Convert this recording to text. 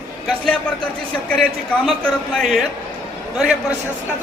कसल्या प्रकारची शेतकऱ्याची कामं करत नाहीत, तर हे प्रशासनाचा.